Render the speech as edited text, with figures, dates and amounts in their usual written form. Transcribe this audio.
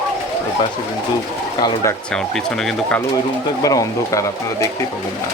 ওই পাশে কিন্তু কালো ডাকছে, আমার পিছনে কিন্তু কালো। ওই রুম তো একবার অন্ধকার, আপনারা দেখতেই পাবেন না।